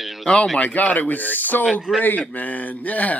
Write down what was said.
Oh my God, it was so great, man. Yeah.